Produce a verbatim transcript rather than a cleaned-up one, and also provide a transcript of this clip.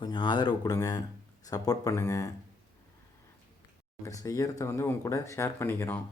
கொஞ்சம் ஆதரவு கொடுங்க, சப்போர்ட் பண்ணுங்கள். நாங்கள் செய்கிறத வந்து உங்கள் கூட ஷேர் பண்ணிக்கிறோம்.